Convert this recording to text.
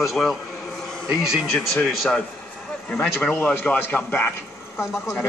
As well. He's injured too, so you imagine when all those guys come back. And